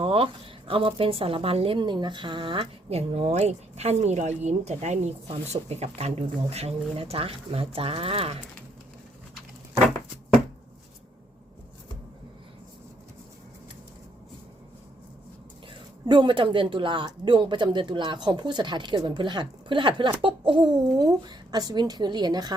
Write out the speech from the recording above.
เอามาเป็นสารบัญเล่มหนึ่งนะคะ อย่างน้อยท่านมีรอยยิ้มจะได้มีความสุขไปกับการดูดวงครั้งนี้นะจ๊ะ มาจ้า ดวงประจำเดือนตุลา ดวงประจำเดือนตุลาของผู้ศรัทธาที่เกิดวันพฤหัสพฤหัสพฤหัสปุ๊บ โอ้โห อัศวินถือเหรียญนะคะ